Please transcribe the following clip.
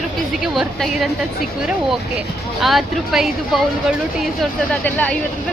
ರುಪೀಸಿಗೆ ವರ್ತಾಗಿರೋಂಥದ್ದು ಸಿಕ್ಕಿದ್ರೆ ಓಕೆ. ಆ 10 ರೂಪಾಯಿದು ಬೌಲ್ಗಳು, ಟೀ ಸೋರ್ಸೋದು, ಅದೆಲ್ಲ 50 ರೂಪಾಯಿ.